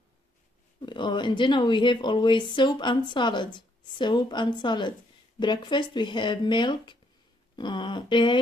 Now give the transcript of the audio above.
In dinner we have always soup and salad. Soup and salad. Breakfast we have milk, egg.